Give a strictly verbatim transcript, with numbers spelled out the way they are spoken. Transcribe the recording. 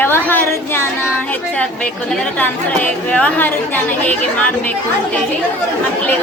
ವ್ಯವಹಾರ ಜ್ಞಾನ ಹೆಚ್ಚಾಗಬೇಕು ಅಂದರೆ ಟ್ರಾನ್ಸ್ಫರ್ ವ್ಯವಹಾರ ಜ್ಞಾನ ಹೇಗೆ ಮಾಡಬೇಕು ಅಂತೇಳಿ ಮಕ್ಕಳಿಗೆ.